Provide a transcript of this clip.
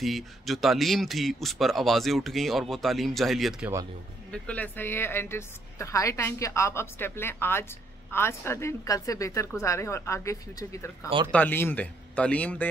थी, जो तालीम थी, उस पर आवाज़ें उठ गई और वो तालीम जाहिलियत के हवाले हो गई। बिल्कुल ऐसा ही है, and it's high time कि आप अब स्टेप लें, आज का दिन कल से बेहतर गुजारें और आगे फ्यूचर की तरफ काम और तालीम दें, तालीम दें।